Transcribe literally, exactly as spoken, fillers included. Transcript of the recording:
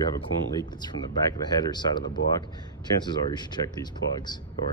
You have a coolant leak that's from the back of the head or side of the block, chances are you should check these plugs. Or